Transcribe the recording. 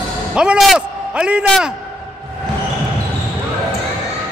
¡Vámonos! ¡Alina!